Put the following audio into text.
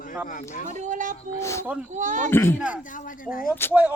มาดูแล้วปู ต้นนี้นะโอ้โหกล้วย